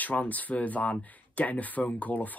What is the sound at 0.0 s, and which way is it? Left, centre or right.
Speech, left.